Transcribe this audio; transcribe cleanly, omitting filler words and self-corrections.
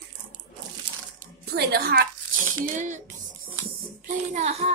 Play the hot chips. Play the hot.